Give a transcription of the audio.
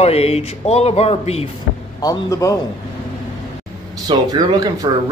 Age all of our beef on the bone. So if you're looking for a